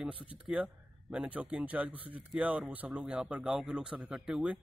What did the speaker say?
में सूचित किया, मैंने चौकी इंचार्ज को सूचित किया और वो सब लोग यहाँ पर गांव के लोग सब इकट्ठे हुए।